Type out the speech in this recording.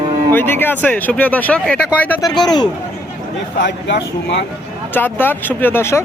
ওইদিকে আছে। সুপ্রিয় দর্শক, এটা কয় দাঁতের গরু? চার দাঁত। সুপ্রিয় দর্শক।